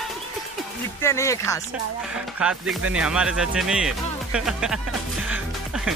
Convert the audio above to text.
दिखते नहीं है खास। खास दिखते नहीं, हमारे से अच्छे नहीं है।